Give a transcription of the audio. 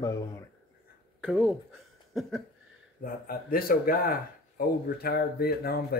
On it. Cool. This old guy, old retired Vietnam vet.